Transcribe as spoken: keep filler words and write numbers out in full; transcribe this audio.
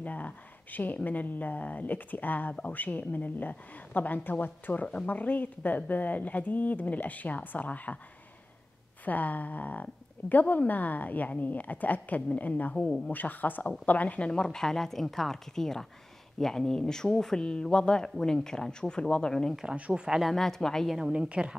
شيء من الاكتئاب أو شيء من طبعا توتر. مريت بالعديد من الأشياء صراحة. فقبل ما يعني أتأكد من أنه هو مشخص، أو طبعا إحنا نمر بحالات إنكار كثيرة، يعني نشوف الوضع وننكره، نشوف الوضع وننكره، نشوف علامات معينة وننكرها.